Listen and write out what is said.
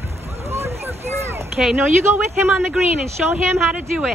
Okay, no, you go with him on the green and show him how to do it.